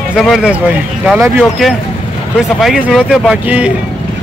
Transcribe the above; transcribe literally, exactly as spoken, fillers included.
ज़बरदस्त भाई, डाला भी ओके, थोड़ी सफाई की ज़रूरत है बाकी।